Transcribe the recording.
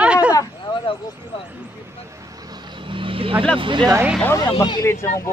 Vlog ko dyan. Oh, ang bakilid sa mong.